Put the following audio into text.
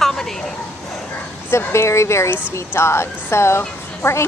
Accommodating. He's a very, very sweet dog. So we're